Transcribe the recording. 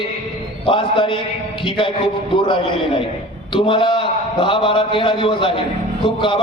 5 तारीख ही काय खूप दूर राहिलेली नाही. तुम्हाला 10, 12, 13 दिवस आहेत. खूप.